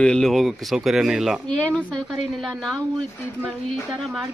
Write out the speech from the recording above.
ಎಲ್ಲಿ ಹೋಗೋಕ್ಕೆ ಸೌಕರ್ಯನೇ ಇಲ್ಲ. ಏನು ಸೌಕರ್ಯ ಏನಿಲ್ಲ. ನಾವು ಈ ಥರ.